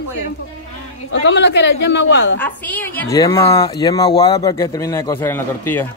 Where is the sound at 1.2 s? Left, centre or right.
Left.